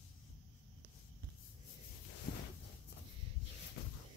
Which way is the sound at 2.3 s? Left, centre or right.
Left.